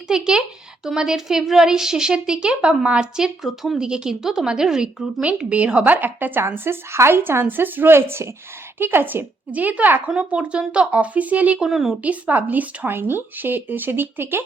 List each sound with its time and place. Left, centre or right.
0.1 s a woman's voice: centre
11.6 s a woman's voice: centre
12.0 s a woman's voice: right